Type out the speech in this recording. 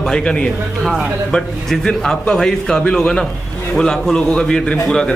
भाई का नहीं है। हाँ। बट जिस दिन आपका भाई इस काबिल होगा ना, वो लाखों लोगों का भी ये ड्रीम पूरा करेगा।